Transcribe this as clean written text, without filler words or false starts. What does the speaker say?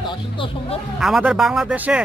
আসলে তো অসম্ভব। আমাদের বাংলাদেশে।